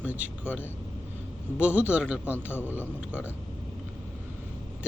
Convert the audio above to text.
Magic করে, বহু ধরনের পন্থা অবলম্বন করে।